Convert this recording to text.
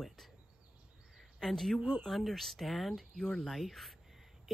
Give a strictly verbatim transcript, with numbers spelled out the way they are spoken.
It. And you will understand your life.